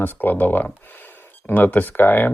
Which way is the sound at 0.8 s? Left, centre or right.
Left.